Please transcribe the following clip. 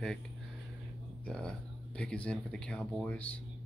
Pick. The pick is in for the Cowboys.